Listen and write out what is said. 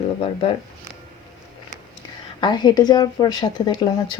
বারবার। আর হেঁটে যাওয়ার পর সাথে দেখলাম হচ্ছে।